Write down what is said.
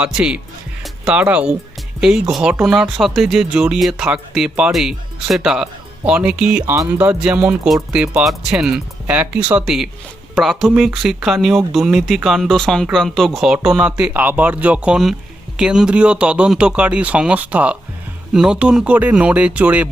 আছে, তারাও এই ঘটনার সাথে যে জড়িয়ে থাকতে পারে সেটা অনেকেই আন্দাজ যেমন করতে পারছেন। একই সাথে প্রাথমিক শিক্ষা নিয়োগ দুর্নীতিকাণ্ড সংক্রান্ত ঘটনাতে আবার যখন কেন্দ্রীয় তদন্তকারী সংস্থা নতুন করে নড়ে চড়ে।